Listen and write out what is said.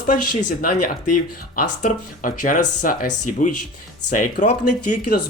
Забезпечивши з'єднання активів Astar через SC Bridge. Цей крок не тільки дозволить